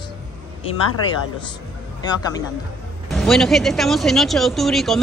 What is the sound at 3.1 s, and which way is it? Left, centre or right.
Speech, centre.